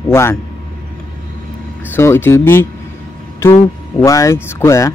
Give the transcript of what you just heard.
1. So it will be 2y square.